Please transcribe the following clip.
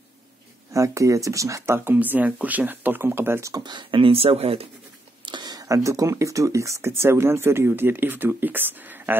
هكايا باش نحطها لكم مزيان، كلشي نحطو لكم قبالتكم، يعني نساو هادي. عندكم f de x كتساوي l'inférieur ديال f de x.